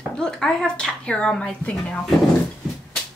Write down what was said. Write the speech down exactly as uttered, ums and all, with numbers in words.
Look, I have cat hair on my thing now.